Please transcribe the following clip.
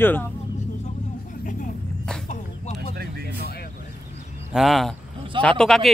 Nah, satu kaki.